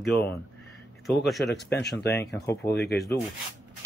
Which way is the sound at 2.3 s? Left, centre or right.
Centre.